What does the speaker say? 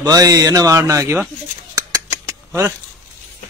भाई, एने मारना की वा। और।